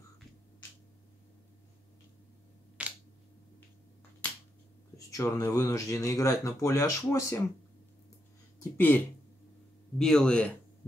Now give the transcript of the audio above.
То есть черные вынуждены играть на поле h8. Теперь белые